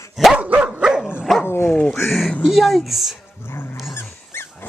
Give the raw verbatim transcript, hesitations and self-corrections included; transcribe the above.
Oh, yikes!